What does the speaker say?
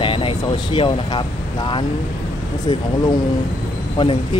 ในโซเชียลนะครับ ร้านหนังสือของลุงคนหนึ่งที่